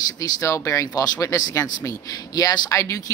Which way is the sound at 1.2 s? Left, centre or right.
Left.